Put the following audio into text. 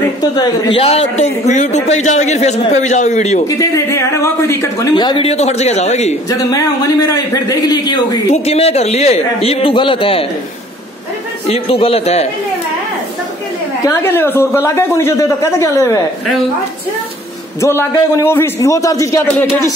या तो यूट्यूब पे भी जावेगी, फेसबुक पे भी जावेगी वीडियो। कितने दे दे यार, वहाँ कोई दिक्कत कोनी। या वीडियो तो हर जगह जावेगी। जब मैं आऊंगा नहीं मेरा, फिर देख लिए की होगी। तू किमें कर लिए, ईब तू गलत है, ईब तू गलत है। क्या के लेवे 100 रुपया लागे कोनी जदे तो कहते क्या लेवे? अच्छा। जो लागे कोनी वो फीस, वो चार्जेस क्या तो लेके जी।